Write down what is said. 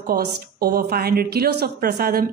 Cost. Over 500 kilos of prasadam.